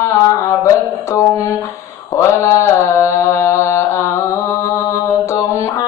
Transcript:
عبدتم ولا أنتم.